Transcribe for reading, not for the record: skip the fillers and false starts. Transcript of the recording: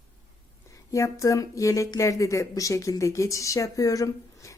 Yaptığım yeleklerde de bu şekilde geçiş yapıyorum.